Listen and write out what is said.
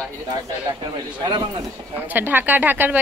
ঢাকা, ঢাকার বাইরে, সারা বাংলাদেশে। আচ্ছা, ঢাকা, ঢাকার।